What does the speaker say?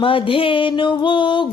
కామధేనువు.